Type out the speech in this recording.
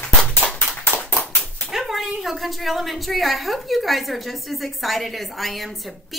Good morning, Hill Country Elementary. I hope you guys are just as excited as I am to be